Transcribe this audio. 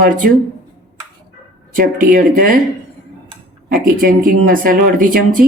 મરચું, ચપટી હળદર, આ કિચન કિંગ મસાલો અડધી ચમચી.